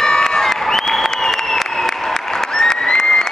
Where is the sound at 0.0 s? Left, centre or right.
Centre.